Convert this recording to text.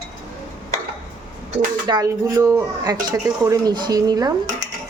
তো ডালগুলো একসাথে করে মিশিয়ে নিলাম।